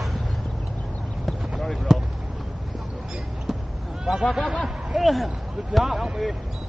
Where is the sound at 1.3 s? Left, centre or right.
Centre.